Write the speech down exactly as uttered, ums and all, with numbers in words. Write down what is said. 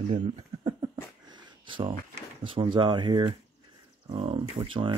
I didn't. So this one's out here. Um, fortunately,